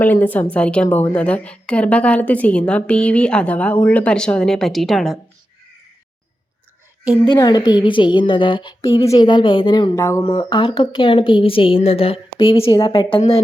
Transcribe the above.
നമ്മൾ ഇന്ന് സംസാരിക്കാൻ പോകുന്നത് ഗർഭകാലത്ത് ചെയ്യുന്ന PV അഥവാ ഉള്ളു പരിശോധനയെ പറ്റിയിട്ടാണ്. എന്തിനാണ് PV ചെയ്യുന്നത്? PV ചെയ്താൽ വേദന ഉണ്ടാകുമോ? ആർക്കൊക്കെയാണ് PV ചെയ്യുന്നത്? PV ചെയ്താൽ പെട്ടെന്ന്.